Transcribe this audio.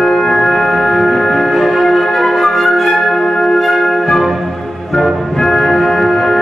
(no speech)